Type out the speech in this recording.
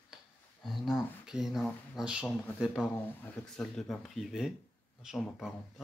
هنا كاينه la chambre des parents avec salle de bain privée، la chambre parentale.